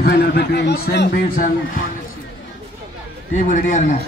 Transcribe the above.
Final between Saint Bede's and team ரெடியா இருங்க.